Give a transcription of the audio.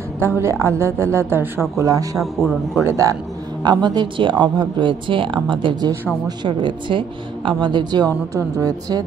তাহলে আল্লাহ তাআলা তার সকল আশা পূরণ করে দেন। আমাদের যে অভাব রয়েছে, আমাদের যে সমস্যা রয়েছে, আমাদের যে অনটন রয়েছে,